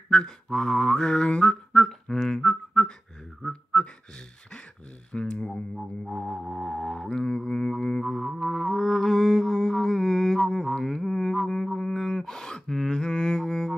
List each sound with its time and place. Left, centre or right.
0.1 s mantra: centre
1.3 s a sound: left
1.9 s beatboxing: centre
3.4 s speech: centre
5.1 s speech: left
6.1 s mantra: centre
6.5 s didgeridoo: centre
8.1 s music: centre
11.6 s gasp: centre